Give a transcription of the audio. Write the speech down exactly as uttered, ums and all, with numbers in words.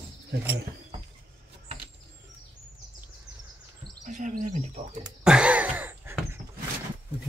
Why's you having them in your pocket?